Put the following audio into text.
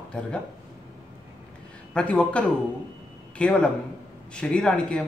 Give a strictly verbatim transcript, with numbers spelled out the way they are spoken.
డాక్టర్గా ప్రతి ఒక్కరూ కేవలం శరీరానికే.